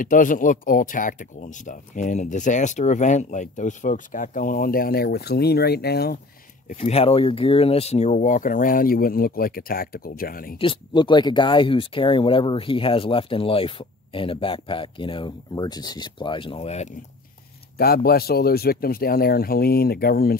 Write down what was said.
It doesn't look all tactical and stuff. In a disaster event like those folks got going on down there with Helene right now, if you had all your gear in this and you were walking around, you wouldn't look like a tactical Johnny. Just look like a guy who's carrying whatever he has left in life in a backpack, you know, emergency supplies and all that. And God bless all those victims down there in Helene. The government.